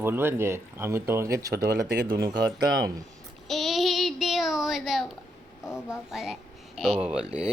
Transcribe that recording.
বলবেন যে আমি তোমাকে ছোটবেলা থেকে দুনু খাওয়াতাম। এই দে ও বাবা। ও বাবা।